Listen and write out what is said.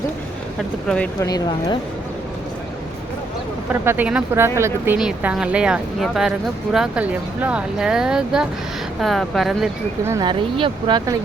அடுத்து ப்ரொவைட் பண்ணிடுவாங்க. அப்புறம் பார்த்திங்கன்னா புறாக்களுக்கு தீனி விட்டாங்க இல்லையா? இங்கே பாருங்கள், புறாக்கள் எவ்வளோ அழகாக பறந்துட்டுருக்குன்னு. நிறைய புறாக்கள்.